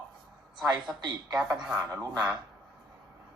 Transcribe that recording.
ใช้สติแก้ปัญหานะลูกนะ